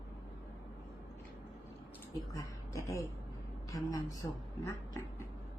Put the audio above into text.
ดีกว่าจะได้ ทำงานส่งนะ